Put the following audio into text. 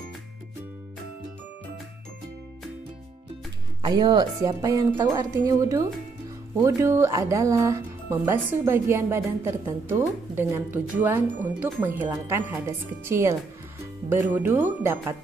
Ayo, siapa yang tahu artinya wudhu? Wudhu adalah membasuh bagian badan tertentu dengan tujuan untuk menghilangkan hadas kecil. Berwudu dapat